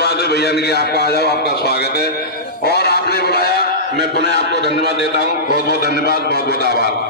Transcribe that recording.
भैया ने कि आपका आ जाओ, आपका स्वागत है। और आपने बुलाया, मैं पुनः आपको धन्यवाद देता हूँ। बहुत बहुत धन्यवाद, बहुत बहुत आभार।